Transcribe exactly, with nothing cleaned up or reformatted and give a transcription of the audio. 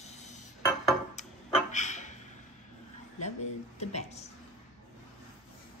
Love is the best.